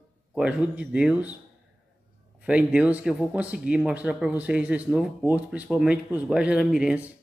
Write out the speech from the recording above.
Com a ajuda de Deus, fé em Deus, que eu vou conseguir mostrar para vocês esse novo porto, principalmente para os guajaramirenses.